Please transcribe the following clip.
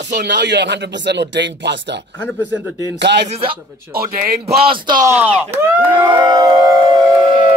So now you're 100% ordained pastor. 100% ordained. Guys, is ordained pastor.